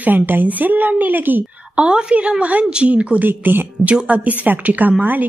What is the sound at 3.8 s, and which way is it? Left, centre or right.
A woman's voice, right.